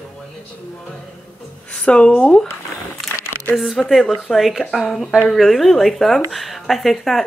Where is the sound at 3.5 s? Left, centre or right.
Centre.